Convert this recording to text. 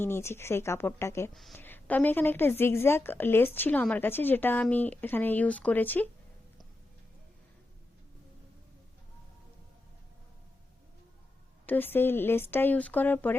নিয়েছি সেই কাপড়টাকে। তো আমি এখানে একটা জিগজ্যাগ লেস ছিল আমার কাছে, যেটা আমি এখানে ইউজ করেছি। তো সেই লেসটা ইউজ করার পরে